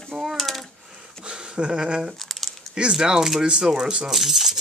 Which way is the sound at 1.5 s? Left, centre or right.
Right.